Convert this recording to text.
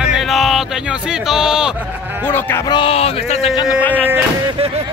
¡Dámelo, Peñoncito! ¡Puro cabrón! ¡Me están sacando palas!